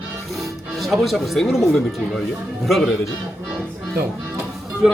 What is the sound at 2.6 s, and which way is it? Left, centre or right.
Speech, centre.